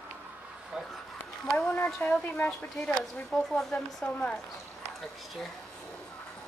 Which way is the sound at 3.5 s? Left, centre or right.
Centre.